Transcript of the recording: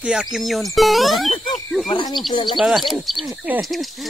Akin yun. Maraming malalaki.